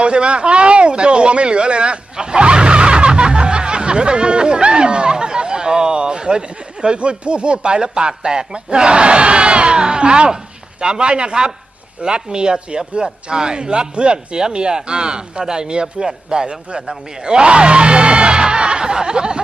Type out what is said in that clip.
ใช่ไหม เอ้า แต่ตัวไม่เหลือเลยนะ เหลือแต่หู อ๋อเคยพูดไปแล้วปากแตกไหม เอ้าจำไว้นะครับ รักเมียเสียเพื่อน ใช่ รักเพื่อนเสียเมีย ถ้าได้เมียเพื่อนได้ทั้งเพื่อนทั้งเมีย